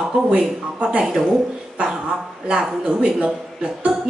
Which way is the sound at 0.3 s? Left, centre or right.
Right.